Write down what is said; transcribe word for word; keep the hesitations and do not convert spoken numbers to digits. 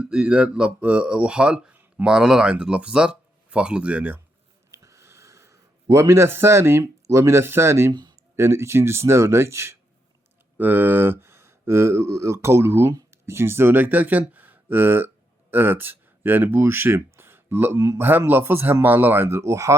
ile e, o hal manalar aynıdır. Lafızlar farklıdır yani. Ve minethani ve minethani yani ikincisine örnek e, e, kavluhu, ikincisine örnek derken e, evet, yani bu şey hem lafız hem manalar aynıdır. O hal.